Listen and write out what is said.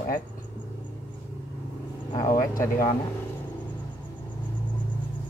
AOS Station á.